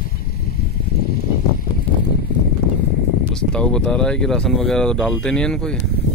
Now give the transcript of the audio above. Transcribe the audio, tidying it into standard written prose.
बस ताऊ बता रहा है कि राशन वगैरह तो डालते नहीं है इनको ये।